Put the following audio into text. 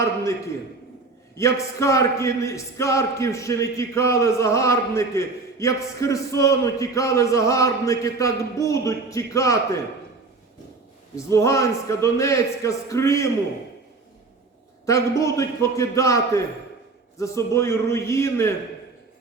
Загарбники, як з Харківщини тікали загарбники, як з Херсону тікали загарбники, так будуть тікати. З Луганська, Донецька, з Криму. Так будуть покидати за собою руїни.